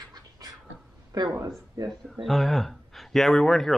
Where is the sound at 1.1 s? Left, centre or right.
Right.